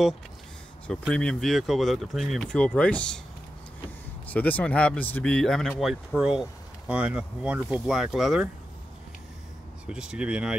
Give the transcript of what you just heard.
So premium vehicle without the premium fuel price. So this one happens to be eminent white pearl on wonderful black leather. So just to give you an